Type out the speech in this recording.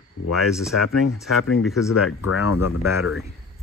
Why is this happening? It's happening because of that ground on the battery.